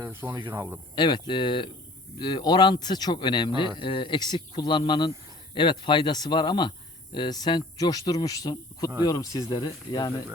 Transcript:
Sonucunu aldım. Evet, orantı çok önemli. Evet. Eksik kullanmanın evet faydası var ama sen coşturmuşsun. Kutluyorum sizleri. Yani.